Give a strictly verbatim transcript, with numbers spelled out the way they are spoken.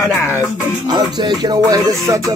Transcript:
I'm taking away the such a